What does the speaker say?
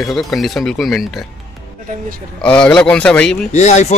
देख सकते हो कंडीशन बिल्कुल मिंट है। अगला कौन सा भाई अभी? ये आईफोन।